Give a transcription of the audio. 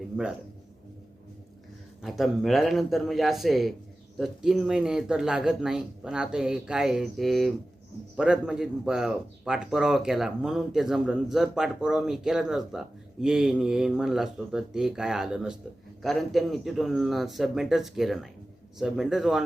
मिळालं. आता मिळाल्यानंतर म्हणजे असं आहे, तर 3 महिने तर लागत नाही, पण आता हे काय आहे, ते परत म्हणजे पाठपुरावा केला म्हणून ते जमलं. जर पाठपुरावा मी केला नसता, येईन येईन म्हणलं असतो, तर ते काय आलं नसतं. कारण त्यांनी तिथून सबमिटच केलं नाही, सबमिटच.